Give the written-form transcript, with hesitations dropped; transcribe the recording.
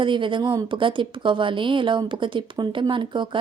ఈ విధంగా వంపుగా తిప్పుకోవాలి. ఇలా వంపుగా తిప్పుకుంటే మనకి ఒక